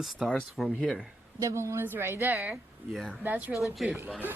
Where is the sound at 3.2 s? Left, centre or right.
Right.